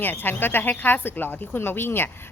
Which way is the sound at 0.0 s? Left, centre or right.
Left.